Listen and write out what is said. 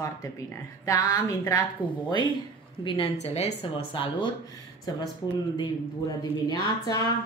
Foarte bine. Da, am intrat cu voi, bineînțeles, să vă salut, să vă spun bună dimineața.